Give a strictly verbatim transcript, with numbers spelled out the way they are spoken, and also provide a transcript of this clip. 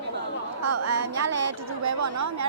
ဟုတ်အဲမြလည်းတူတူပဲပေါ့နော်မြ။